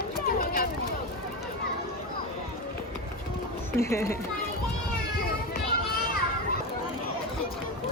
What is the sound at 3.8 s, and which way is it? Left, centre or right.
Speech, centre.